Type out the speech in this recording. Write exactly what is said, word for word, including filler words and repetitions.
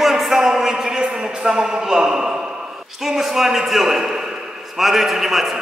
К самому интересному, к самому главному. Что мы с вами делаем? Смотрите внимательно.